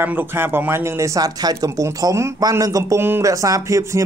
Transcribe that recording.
រុក្ខាប្រមាញ់និងនេសាទខេត្តកំពង់ធំបាននឹងកំពុងរក្សាភាពស្ងៀម។